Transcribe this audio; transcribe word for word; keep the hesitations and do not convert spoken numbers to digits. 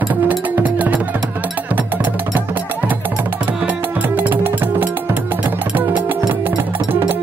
(no speech)